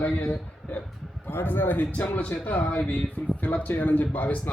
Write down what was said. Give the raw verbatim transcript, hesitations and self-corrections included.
అలాగే పాఠశాల హెచ్ఎంల చేత ఇవి ఫిల్ ఫిలప్ చేయాలని చెప్పి భావిస్తున్నాను.